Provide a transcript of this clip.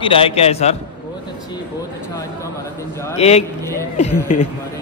की राय क्या है सर? बहुत अच्छी, बहुत अच्छा आज का हमारा दिन जा रहा है। एक हमारे।